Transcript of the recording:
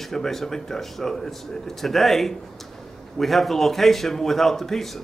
Beis Hamikdash. So it's today we have the location without the pieces.